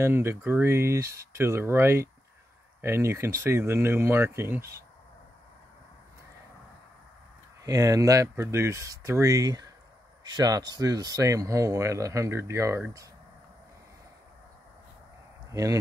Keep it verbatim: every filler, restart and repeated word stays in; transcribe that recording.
Degrees to the right, and you can see the new markings. And that produced three shots through the same hole at a hundred yards. And